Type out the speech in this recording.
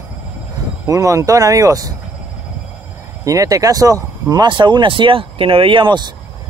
Un montón, amigos. Y en este caso, más aún hacía que no veíamos.